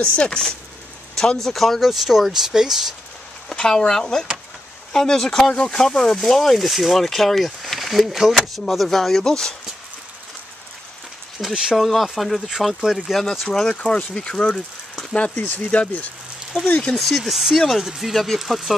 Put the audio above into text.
6. Tons of cargo storage space, power outlet, and there's a cargo cover or blind if you want to carry a mink coat or some other valuables. And just showing off under the trunk lid again, that's where other cars would be corroded, not these VWs. Although you can see the sealer that VW puts on.